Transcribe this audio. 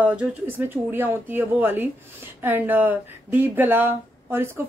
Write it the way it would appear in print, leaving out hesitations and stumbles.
जो इसमें चूड़ियाँ होती है वो वाली, एंड डीप गला, और इसको।